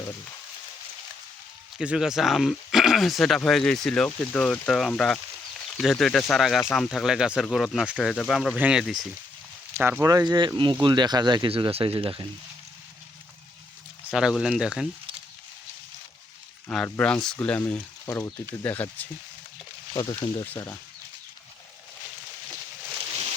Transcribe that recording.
পারবে। কিছু গাছে আম সেট আপ হয়ে গিয়েছিল, কিন্তু তো আমরা যেহেতু এটা চারা গাছ, আম থাকলে গাছের গ্রোথ নষ্ট হয়ে যাবে, আমরা ভেঙে দিছি। তারপরে এই যে মুকুল দেখা যায় কিছু গাছে, এই যে দেখেন চারাগুলো দেখেন, আর ব্রাঞ্চগুলো আমি পরবর্তীতে দেখাচ্ছি, কত সুন্দর চারা।